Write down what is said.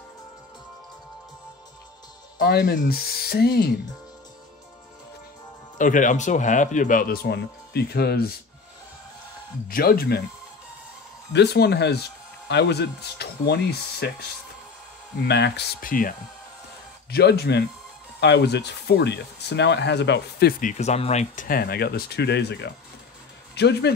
I'm insane. Okay, I'm so happy about this one because Judgment, this one has, I was at 26th max PM. Judgment, I was at 40th. So now it has about 50 because I'm ranked 10. I got this 2 days ago. Judgment.